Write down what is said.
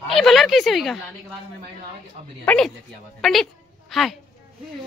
ये ब्लर कैसे होएगा? पंडित, पंडित, हाय।